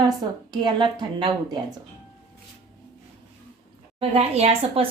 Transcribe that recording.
असं की याला थंडा होऊ द्यायचं. बघा, हे असं.